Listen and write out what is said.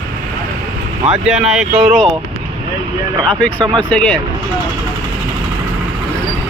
ಮಾಧ್ಯ ನಾಯಕ್ ಅವರು ಟ್ರಾಫಿಕ್ ಸಮಸ್ಯೆಗೆ.